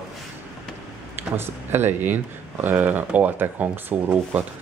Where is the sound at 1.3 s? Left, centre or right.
Right.